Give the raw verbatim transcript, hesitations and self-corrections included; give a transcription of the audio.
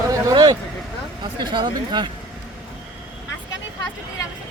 আজকে সারাদিন খা। আজকে আমি ফার্স্ট তিরামিসু।